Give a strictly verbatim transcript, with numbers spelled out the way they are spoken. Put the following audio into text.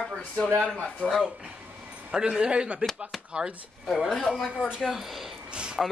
It's still down in my throat. Here's my big box of cards. Wait, where the hell did my cards go?